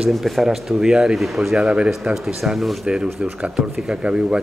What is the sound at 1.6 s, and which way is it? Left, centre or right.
Speech, centre.